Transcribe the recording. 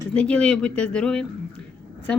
З неділею будьте здорові. Це